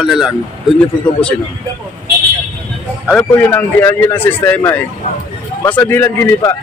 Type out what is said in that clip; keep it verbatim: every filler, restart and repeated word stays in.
Na lang, doon yung tutubusin. Oh. Alam ko yun ang, yun ang sistema eh. Basta di lang giniba.